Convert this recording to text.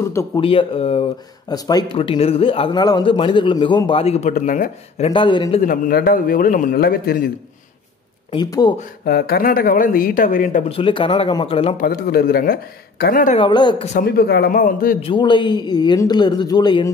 அச்சுறுத்தக்கூடிய spike protein இருக்குது. அதனால் வந்து மனிதர்கள் மிகவும் பாதிக்கப்பட்டிருந்தாங்க. ரெண்டாவது வேரியண்ட்டில் இது நம்ம ரெண்டாவது வேவ்ல நம்ம நல்லாவே தெரிஞ்சுது. இப்போது கர்நாடகாவில் இந்த ஈட்டா வேரியண்ட் அப்படின்னு சொல்லி கர்நாடகா மக்கள் எல்லாம் பதட்டத்தில் இருக்கிறாங்க. கர்நாடகாவில் சமீப காலமாக வந்து ஜூலை எண்டில் இருந்து ஜூலை.